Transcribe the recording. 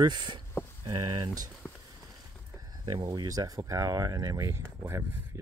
Roof, and then we'll use that for power, and then we will have, you